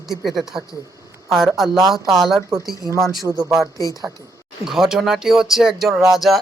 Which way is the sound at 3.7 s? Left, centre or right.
Left.